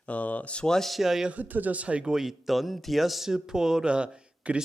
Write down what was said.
소아시아에 흩어져 살고 있던 디아스포라.